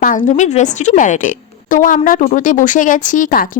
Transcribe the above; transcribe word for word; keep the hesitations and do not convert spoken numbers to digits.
বান্ধবীর ড্রেসটি ম্যারেটে। তো আমরা টোটোতে বসে গেছি, কাকি।